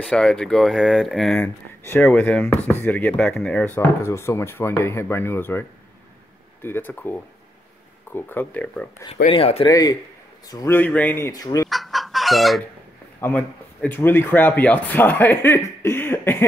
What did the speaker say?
Decided to go ahead and share with him since he's got to get back in the airsoft because it was so much fun getting hit by noodles, right? Dude, that's a cool, cool cup there, bro. But anyhow, today it's really rainy. It's really outside. It's really crappy outside.